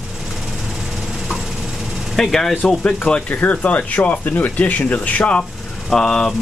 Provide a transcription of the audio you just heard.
Hey guys, Old Bit Collector here. Thought I'd show off the new addition to the shop.